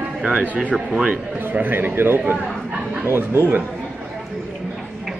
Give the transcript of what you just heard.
Guys, use your point. He's trying to get open. No one's moving.